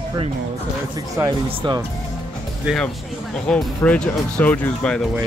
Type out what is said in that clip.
Primo, it's exciting stuff. They have a whole fridge of sojus, by the way.